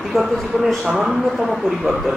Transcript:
ব্যক্তিগত জীবনের সামান্যতম পরিবর্তন।